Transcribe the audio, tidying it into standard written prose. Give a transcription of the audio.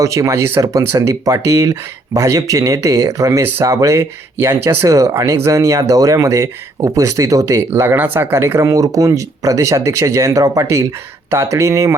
गावचे माजी सरपंच संदीप पाटील, भाजपचे नेते रमेश साबळे यांच्यासह अनेकजण या दौऱ्यामध्ये उपस्थित होते. लग्नाचा कार्यक्रम उरकून प्रदेशाध्यक्ष जयंतराव पाटील तातडीने.